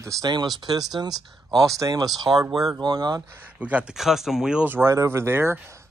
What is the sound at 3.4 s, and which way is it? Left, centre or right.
Speech, centre.